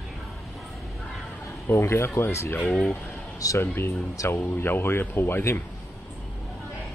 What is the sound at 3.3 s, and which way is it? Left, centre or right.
Speech, left.